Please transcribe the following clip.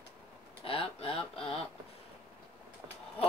Yep.